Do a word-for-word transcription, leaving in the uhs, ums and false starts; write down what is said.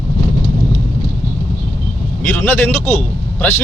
మీరున్నది ఎందుకు? ప్రశ్న.